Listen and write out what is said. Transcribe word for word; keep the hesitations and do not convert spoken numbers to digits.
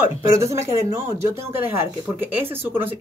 Pero entonces me quedé, no, yo tengo que dejar que, porque ese es su conocimiento.